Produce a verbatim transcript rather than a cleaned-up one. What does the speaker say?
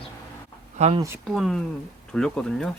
한 십 분 돌렸거든요.